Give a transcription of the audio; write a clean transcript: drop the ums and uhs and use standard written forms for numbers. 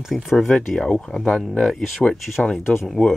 Something for a video, and then you switch it on, it doesn't work.